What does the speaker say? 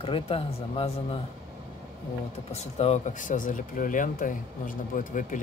Крыто, замазано. Вот, и после того, как все залеплю лентой, можно будет выпилить.